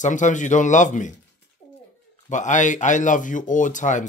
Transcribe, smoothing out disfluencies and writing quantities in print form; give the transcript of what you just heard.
Sometimes you don't love me. But I love you all times.